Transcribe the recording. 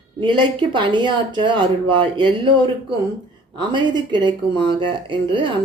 நிலைக்கு பணியாற்ற அருள்வாய். எல்லோருக்கும் அமைதி கிடைக்குமாக என்று.